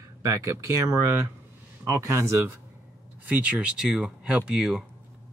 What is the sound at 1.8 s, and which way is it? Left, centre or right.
Speech, right.